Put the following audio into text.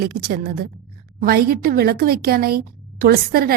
ചെന്നത്. വൈകിട്ട് വിളക്ക് വെക്കാനായി തുളസിത്തറയുടെ.